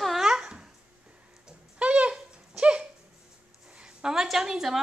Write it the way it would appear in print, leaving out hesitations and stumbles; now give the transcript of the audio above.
啊！快点去，妈妈教你怎么。